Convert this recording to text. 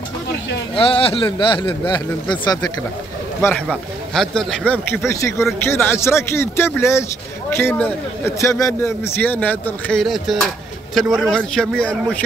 أهلا أهلا أهلا بصديقنا، مرحبا. هاد الحباب كيفاش تيقولوا كاين 10 كاين حتى بلاش، كاين الثمن مزيان. هاد الخيرات تنوريوها لجميع المشاهدين.